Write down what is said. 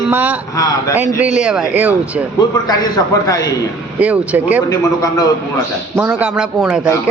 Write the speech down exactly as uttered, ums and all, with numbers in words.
માં હા, એન્ટ્રી લેવાય એવું છે. કોઈ પણ કાર્ય સફળ થાય અહીંયા. કોઈ એવું છે કે પણની મનોકામના પૂર્ણ થાય. મનોકામના પૂર્ણ થાય.